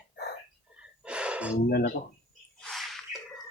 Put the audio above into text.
Hingal ako.